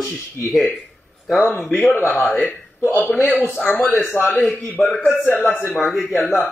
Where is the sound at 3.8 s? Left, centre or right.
Centre.